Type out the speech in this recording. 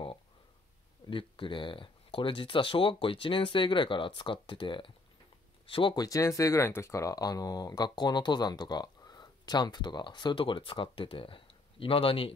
リュックで、これ実は小学校1年生ぐらいから使ってて、小学校1年生ぐらいの時から、学校の登山とか、キャンプとか、そういうところで使ってて、未だに。